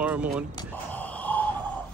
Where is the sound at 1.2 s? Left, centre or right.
Centre.